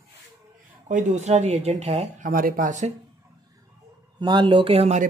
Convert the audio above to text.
कोई दूसरा रिएजेंट है हमारे पास, मान लो कि हमारे।